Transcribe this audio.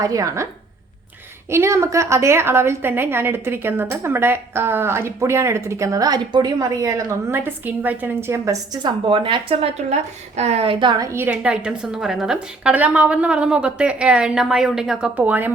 കാര്യമാണ്. ഇനി നമുക്ക് അതേ അളവിൽ തന്നെ ഞാൻ എടുത്തിരിക്കുന്നത് നമ്മുടെ അരിപ്പൊടിയാണ് എടുത്തിരിക്കുന്നത്. അരിപ്പൊടിയും അറിയാലോ, നന്നായിട്ട് സ്കിൻ വൈറ്റനിങ് ചെയ്യാൻ ബെസ്റ്റ് സംഭവം, നാച്ചുറലായിട്ടുള്ള ഇതാണ് ഈ രണ്ട് ഐറ്റംസ് എന്ന് പറയുന്നത്. കടലമാവെന്ന് പറയുന്ന മുഖത്ത് എണ്ണമയം ഉണ്ടെങ്കിൽ ഒക്കെ പോകാനേ.